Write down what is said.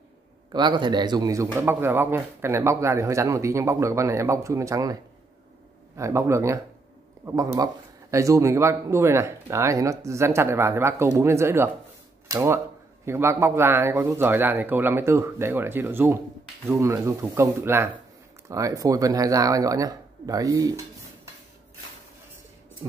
Các bác có thể để dùng thì dùng, các bóc ra bóc nhá. Cái này bóc ra thì hơi rắn một tí nhưng bóc được. Các bác này em bóc chút nó trắng này. Đấy, bóc được nhá. Bóc bóc bóc. Đây zoom thì các bác đu đây này. Đấy thì nó rắn chặt lại vào thì bác câu 4,5 được. Đúng không ạ? Khi các bác bóc ra có chút rời ra thì câu 54, đấy gọi là chế độ zoom. Zoom là zoom thủ công tự làm. Đấy, phôi vân hai da các bạn rõ nhá. Đấy.